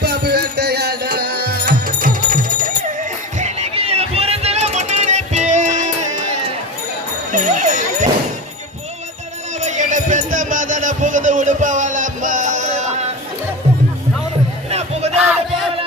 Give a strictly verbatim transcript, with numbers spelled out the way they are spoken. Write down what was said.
பாம்பு வேட்டையாட. இன்னைக்கு என் புறத்துல முன்னாடி இன்னைக்கு பூவத்தடல என்ன பெத்த மதன புகுந்து உடுப்பவளம்மா. நான் புகுந்து உடுப்பவள.